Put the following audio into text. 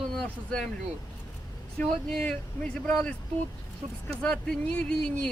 На нашу землю. Сьогодні ми зібрались тут, щоб сказати ні війні.